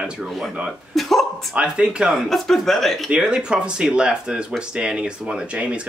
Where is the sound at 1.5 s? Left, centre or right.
Centre.